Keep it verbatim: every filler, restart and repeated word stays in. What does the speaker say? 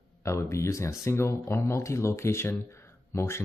I will be using a single or multi-location motion.